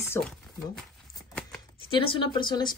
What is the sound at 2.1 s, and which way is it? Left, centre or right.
Speech, centre.